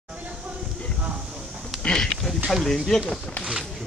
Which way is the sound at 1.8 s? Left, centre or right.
Centre.